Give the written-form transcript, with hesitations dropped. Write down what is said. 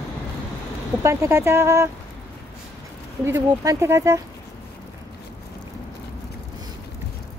오빠한테 가자. 우리 두부 오빠한테 가자.